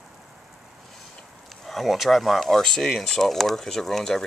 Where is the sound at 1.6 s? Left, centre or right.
Centre.